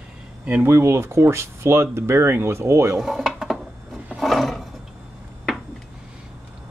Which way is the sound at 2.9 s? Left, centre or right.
Centre.